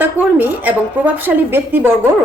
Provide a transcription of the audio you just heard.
কর্মী এবং প্রভাবশালী ব্যক্তিবর্গ।